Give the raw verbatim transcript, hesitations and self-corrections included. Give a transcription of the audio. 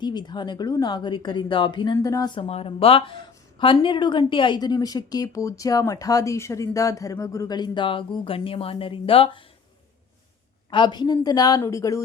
ವಿಧಾನಗಳು, ನಾಗರಿಕರಿಂದ ಅಭಿನಂದನಾ ಸಮಾರಂಭ. ಹನ್ನೆರಡು ಗಂಟೆ ಐದು ನಿಮಿಷಕ್ಕೆ ಪೂಜ್ಯ ಮಠಾಧೀಶರಿಂದ, ಧರ್ಮಗುರುಗಳಿಂದ ಹಾಗೂ ಗಣ್ಯಮಾನ್ಯರಿಂದ ಅಭಿನಂದನಾ ನುಡಿಗಳು.